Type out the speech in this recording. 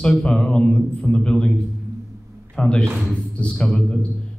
So far from the building foundations, we've discovered that